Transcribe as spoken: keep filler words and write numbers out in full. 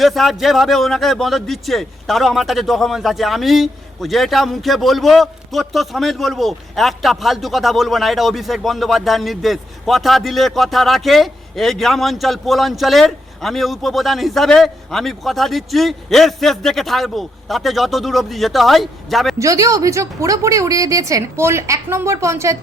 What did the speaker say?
সাহেব যেভাবে ওনাকে মদত দিচ্ছে, তারও আমার কাছে ডকুমেন্টস আছে। আমি যেটা মুখে বলবো তথ্য সমেত বলবো, একটা ফালতু কথা বলবো না। এটা অভিষেক বন্দ্যোপাধ্যায়ের নির্দেশ, কথা দিলে কথা রাখে। এই গ্রাম অঞ্চল পোল অঞ্চলের আমি উপপ্রধান হিসাবে আমি কথা দিচ্ছি, এর শেষ দেখে থাকবো, তাতে যত দূর অবধি যেতে হয় যাবে। যদিও অভিযোগ পুরোপুরি উড়িয়ে দিয়েছেন পোল এক নম্বর পঞ্চায়েত।